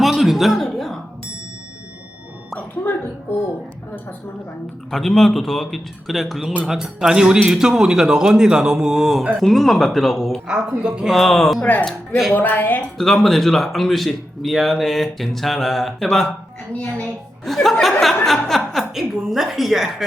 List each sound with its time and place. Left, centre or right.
0.0 s a sound: centre
2.6 s a sound: left
4.9 s speech: centre
10.5 s speech: centre
11.1 s speech: centre
11.6 s speech: left
13.0 s speech: centre
16.7 s a child's voice: centre
17.4 s speech: centre